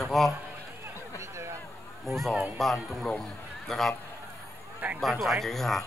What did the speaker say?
ฉพาะ หมู่2บ้านทุ่งลมนะครับ บ้านการเคหะ